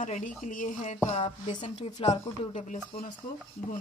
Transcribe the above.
Ready के लिए है तो आप बेसन के फ्लावर को 2 टेबल स्पून उसको भून।